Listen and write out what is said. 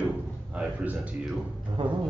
I present to you.